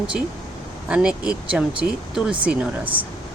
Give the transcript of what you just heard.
અને 1 ચમચી તુલસીનો રસ.